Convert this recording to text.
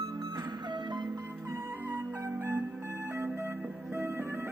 (no speech)